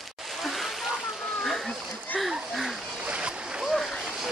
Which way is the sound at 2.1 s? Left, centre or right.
Centre.